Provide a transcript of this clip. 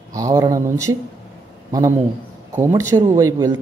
ఆవరణ నుంచి మనము కోమటి చెరువు వైపు.